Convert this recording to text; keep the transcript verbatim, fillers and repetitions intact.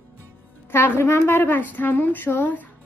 تقریبا برای بچ تموم شد.